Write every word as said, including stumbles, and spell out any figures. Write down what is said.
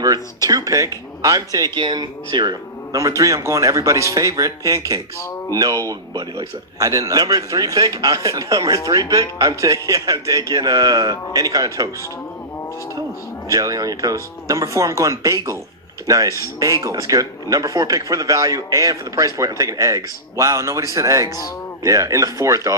Number two pick, I'm taking cereal. Number three, I'm going everybody's favorite, pancakes. Nobody likes that. I didn't. Number three pick. I, number three pick. I'm taking. I'm taking uh any kind of toast. Just toast. Jelly on your toast. Number four, I'm going bagel. Nice. Bagel. That's good. Number four pick for the value and for the price point. I'm taking eggs. Wow, nobody said eggs. Yeah, in the fourth, dog.